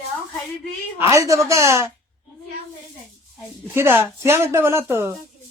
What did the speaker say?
I দেবো কে? সেটা সিয়াম একটা বলা তো।